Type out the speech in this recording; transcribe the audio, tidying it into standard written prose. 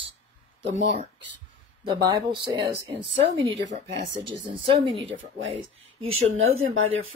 The marks. The Bible says in so many different passages, in so many different ways, you shall know them by their fruit.